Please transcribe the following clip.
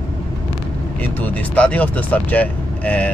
into the study of the subject and